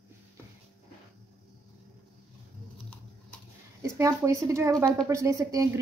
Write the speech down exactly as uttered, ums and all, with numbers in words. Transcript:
इसमें आप कोई से भी जो है वो बेल पेपर्स ले सकते हैं।